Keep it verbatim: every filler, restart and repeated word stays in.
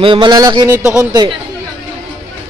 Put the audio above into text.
May malalaki nito konti.